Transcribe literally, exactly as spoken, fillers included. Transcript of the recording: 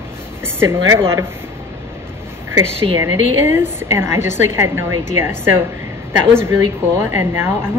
Similar, a lot of Christianity is, and I just like had no idea. So that was really cool. And now I